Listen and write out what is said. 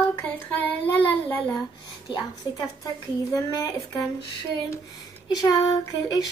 Schaukel, tralalala. Die Aussicht aufs türkise Meer ist ganz schön. Ich schaukel, ich